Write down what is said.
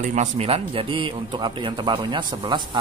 59. Jadi untuk update yang terbarunya 11.